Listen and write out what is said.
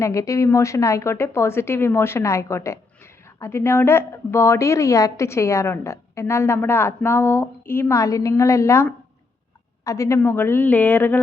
Negative emotion ആയിക്കോട്ടെ, positive emotion ആയിക്കോട്ടെ, അതിനോട് ബോഡി റിയാക്ട് ചെയ്യാറുണ്ട്. എന്നാൽ നമ്മുടെ ആത്മാവോ ഈ മാലിന്യങ്ങളെല്ലാം അതിന്റെ മുകളിൽ ലെയറുകൾ.